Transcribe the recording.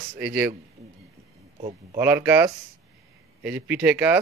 এই যে গলার কাজ, এই যে পিঠে কাজ।